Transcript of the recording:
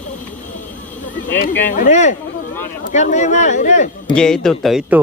Nce ib tug tawm ib tug.